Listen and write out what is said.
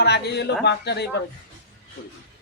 আগে এলো বাঘটার এইবার।